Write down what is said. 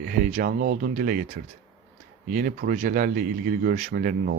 Heyecanlı olduğunu dile getirdi. Yeni projelerle ilgili görüşmelerinin